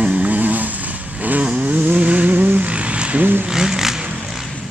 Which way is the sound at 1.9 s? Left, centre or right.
Right.